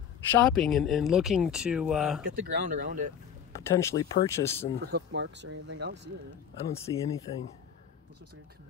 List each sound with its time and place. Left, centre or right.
0.3 s speech: centre
2.2 s speech: right
3.5 s speech: centre
4.9 s speech: right
6.9 s speech: centre